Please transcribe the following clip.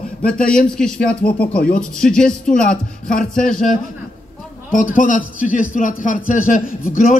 Betlejemskie Światło Pokoju. Od 30 lat harcerze, ponad 30 lat harcerze w grodzie.